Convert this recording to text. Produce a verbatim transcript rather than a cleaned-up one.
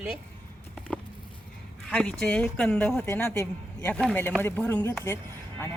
हळदीचे कंद होते ना, ते या घमेल्यामध्ये भरून घेतलेत आणि.